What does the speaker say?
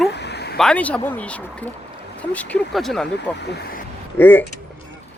많이 잡으면 25kg? 30kg까지는 안 될 것 같고.